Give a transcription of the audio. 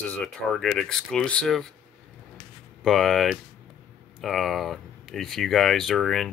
This is a Target exclusive, but if you guys are